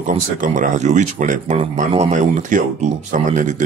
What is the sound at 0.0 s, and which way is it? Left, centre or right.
Speech, right.